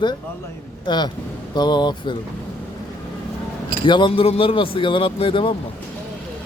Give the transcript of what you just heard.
De. Vallahi billahi. Heh, tamam aferin. Yalan durumları nasıl? Yalan atmaya devam mı?